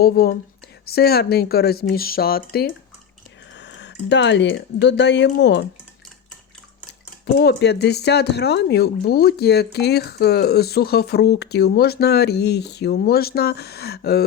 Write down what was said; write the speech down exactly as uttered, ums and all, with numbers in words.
Все гарненько розмішати. Далі додаємо по п'ятдесят грамів будь-яких сухофруктів, можна оріхів, можна